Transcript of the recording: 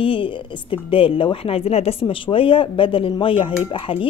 استبدال لو إحنا عايزينها دسمة شوية، بدل المية هيبقى حليب.